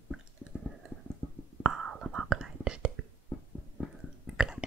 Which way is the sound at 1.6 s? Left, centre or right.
Right.